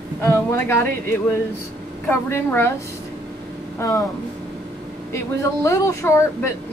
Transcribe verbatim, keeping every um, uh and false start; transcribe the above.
Um, when I got it, it was covered in rust. Um, it was a little sharp, but